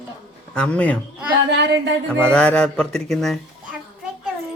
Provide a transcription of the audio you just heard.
അമ്മയോ? അപ്പൊ അതാരാ അപ്പുറത്തിരിക്കുന്നേ?